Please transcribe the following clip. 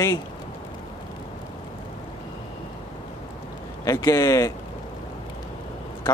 E che.